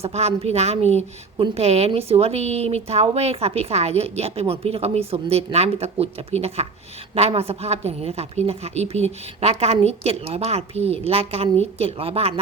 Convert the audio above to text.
สภาพนะพี่นะมีขุนแผนมีศิวลีมีท้าวเวสค่ะพี่ขาเยอะแยะไปหมดพี่แล้วก็มีสมเด็จนะมีตะกรุดจ้ะพี่นะคะ ได้มาสภาพอย่างนี้เลยค่ะพี่นะคะ EP รายการนี้700 บาทพี่ รายการนี้700 บาทนะ